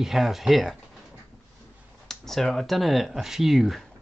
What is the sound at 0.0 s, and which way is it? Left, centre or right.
Speech, centre.